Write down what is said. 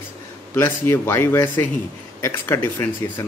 Plus ये y वैसे ही, x का डिफ्रेंसिएशन।